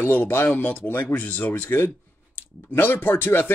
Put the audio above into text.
A little bio, multiple languages is always good. Another part two, I think.